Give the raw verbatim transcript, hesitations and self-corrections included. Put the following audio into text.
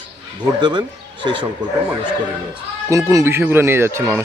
Vote দেবেন, সেই সংকল্প মানুষ করে নিয়েছে। কোন কোন বিষয়গুলো নিয়ে যাচ্ছেন মানুষ?